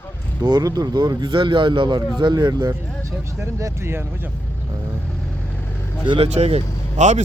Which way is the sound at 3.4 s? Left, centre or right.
Right.